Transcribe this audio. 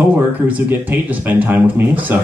Coworkers who get paid to spend time with me, so.